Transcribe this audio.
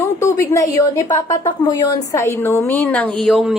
Yung tubig na iyon, ipapatak mo yon sa inumin ng iyong